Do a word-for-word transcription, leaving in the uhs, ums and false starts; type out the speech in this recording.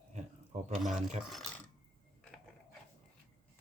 พอประมาณครับ